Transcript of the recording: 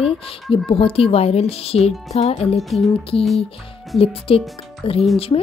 ये बहुत ही viral shade था एलेटीन की लिपस्टिक रेंज में।